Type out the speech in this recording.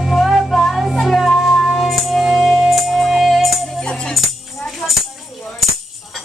More bus ride.